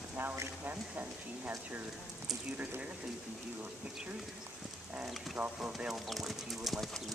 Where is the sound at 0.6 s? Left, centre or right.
Right.